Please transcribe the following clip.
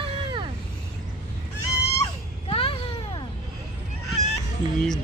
ये।